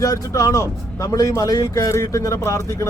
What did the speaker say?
വിചാരിച്ചിട്ടാണോ നമ്മൾ ഈ മലയിൽ കയറിയിട്ട് ഇങ്ങനെ പ്രാർത്ഥിക്കുന്നത്?